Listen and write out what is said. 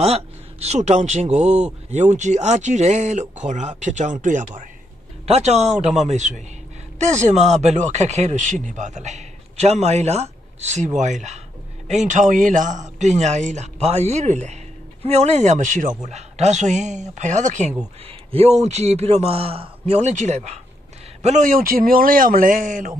ဆုတောင်းခြင်းကိုယုံကြည်အားကြီးတယ်လို့ခေါ်တာဖြစ်ကြောင်းတွေ့ရပါတယ်။ဒါကြောင့်ဓမ္မမိတ်ဆွေသင့်ဆီမှာဘယ်လိုအခက်ခဲတွေရှိနေပါသလဲ။ကျန်းမာရေးလား၊စီးပွားရေးလား၊အိမ်ထောင်ရေးလား၊ပညာရေးလား၊ဘာရေးတွေလဲ။မျှော်လင့်စရာမရှိတော့ဘူးလား။ဒါဆိုရင်ဘုရားသခင်ကိုယုံကြည်ပြီးတော့မှမျှော်လင့်ကြည့်လိုက်ပါ။ဘယ်လိုယုံကြည်မျှော်လင့်ရမလဲလို့။